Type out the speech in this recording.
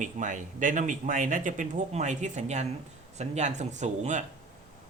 Mic Dynamic Mic น่าจะเป็นพวกไมค์ที่สัญญาณสูงสูงๆอ่ะ